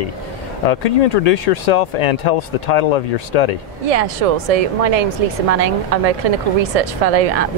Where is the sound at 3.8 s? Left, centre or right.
Right.